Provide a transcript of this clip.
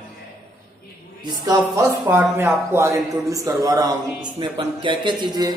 जिसका first part में आपको आज इंट्रोड्यूस करवा रहा हूं। उसमें अपन क्या क्या चीजें।